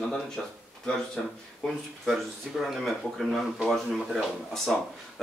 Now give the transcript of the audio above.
На даний час повністю підтверджується зібраними по кримінальному провадженню матеріалами, а саме.